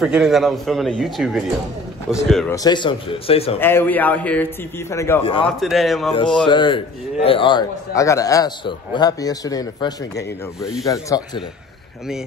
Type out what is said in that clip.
Forgetting that I'm filming a YouTube video. What's good, bro? Say some shit. Say something. Hey, we out here. TP finna go off today, my boy. Sir. Yeah. Hey, all right. I gotta ask though. What happened yesterday in the freshman game, though, bro? You gotta talk to them. I mean,